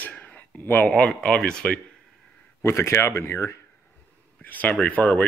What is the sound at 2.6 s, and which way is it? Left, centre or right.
Speech, left.